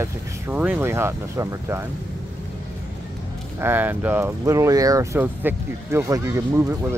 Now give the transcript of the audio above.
It's extremely hot in the summertime. And literally air is so thick it feels like you can move it with a